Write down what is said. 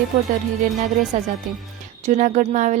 Reporter Hiren નાગરેસા સાથે. જૂનાગઢમાં આવેલ.